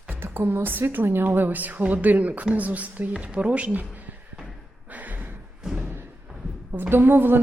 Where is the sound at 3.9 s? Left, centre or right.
Right.